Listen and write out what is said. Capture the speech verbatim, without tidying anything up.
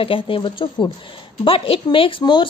कहते हैं बच्चों? Food. But it makes more.